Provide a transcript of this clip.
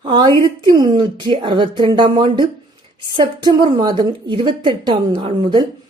1362ஆம் ஆண்டு செப்டம்பர் மாதம் 28ஆம் நாள் முதல்.